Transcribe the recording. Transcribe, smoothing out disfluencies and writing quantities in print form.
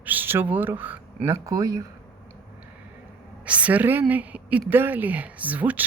Що ворог накоїв. Сирени і далі звучать.